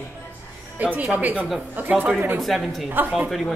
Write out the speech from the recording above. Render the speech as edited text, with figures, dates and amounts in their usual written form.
18, okay. No, no. Okay, 12/31/17. Okay. 12/31.